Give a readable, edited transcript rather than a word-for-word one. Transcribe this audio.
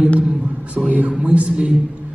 Ритм своих мыслей.